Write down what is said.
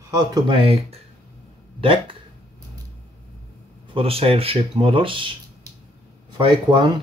How to make deck for the sailship models, fake one